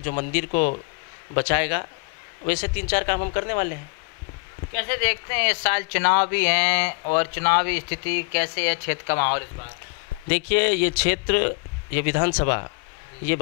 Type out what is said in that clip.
जो मंदिर को बचाएगा। वैसे 3-4 काम हम करने वाले हैं। कैसे देखते हैं, इस साल चुनाव भी हैं और चुनावी स्थिति कैसे है, क्षेत्र का माहौल इस बार? देखिए, ये क्षेत्र, ये विधानसभा, ये।